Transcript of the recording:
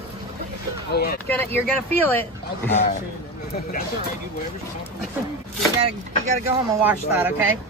You're going to feel it. All right. That's all right, dude. Whatever's comfortable for you. You got to go home and wash that, okay?